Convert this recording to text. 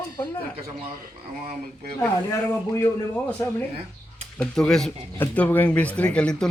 Ka sa mga magpuyo. Na, di ara mabuyo ni mo sa ni. Adto guys, adto pa kang bistri kalito.